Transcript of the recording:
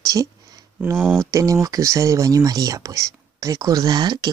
No tenemos que usar el baño María, pues. Recordar que